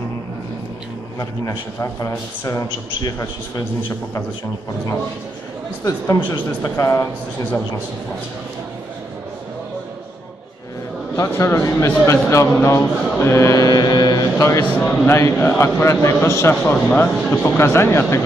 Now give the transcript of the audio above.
Marginesie, tak? Ale chce na przykład przyjechać i swoje zdjęcia pokazać i o nich porozmawiać. Więc to myślę, że to jest taka dosyć niezależna sytuacja. To, co robimy z bezdomną, to jest akurat najprostsza forma do pokazania tego.